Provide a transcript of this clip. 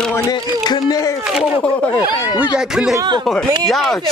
Doing it. Connect 4. We got Connect 4. Y'all.